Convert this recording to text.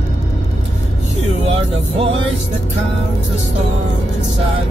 You are the voice that calms the storm inside.